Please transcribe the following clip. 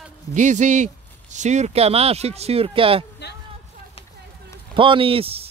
Gizi, szürke, másik szürke, Panis.